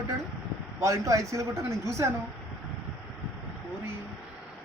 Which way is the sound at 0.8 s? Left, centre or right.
Right.